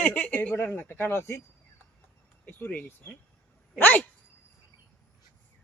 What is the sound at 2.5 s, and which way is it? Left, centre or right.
Speech, left.